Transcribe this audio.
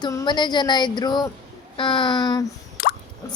ತುಂಬಾ ಜನ ಇದ್ದರು.